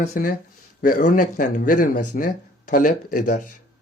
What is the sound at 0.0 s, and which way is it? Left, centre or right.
Speech, left.